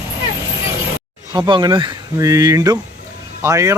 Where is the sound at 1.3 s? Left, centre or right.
Centre.